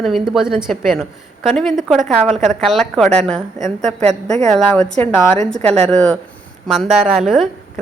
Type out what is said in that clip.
విందు భోజనం చెప్పాను, కనువిందు కూడా కావాలి కదా కళ్ళకు కూడాను. ఎంత పెద్దగా ఎలా వచ్చండి ఆరెంజ్ కలరు మందారాలు.